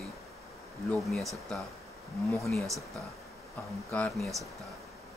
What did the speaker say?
लोभ नहीं आ सकता, मोह नहीं आ सकता, अहंकार नहीं आ सकता।